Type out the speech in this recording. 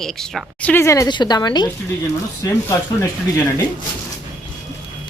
Extra. Next design అయితే చూద్దామండి. Next design madam, same cost లో నెక్స్ట్ డిజైన్ అండి.